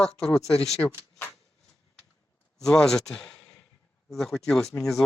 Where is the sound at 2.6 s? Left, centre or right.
Centre.